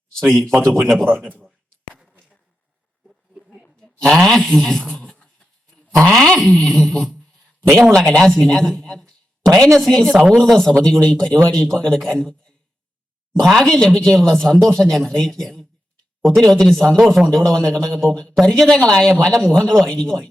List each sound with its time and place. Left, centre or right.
0.1 s speech: centre
1.2 s a man's voice: centre
2.0 s a sound: centre
6.1 s a man's voice: centre
13.5 s speech: centre